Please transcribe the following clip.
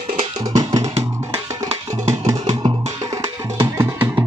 (no speech)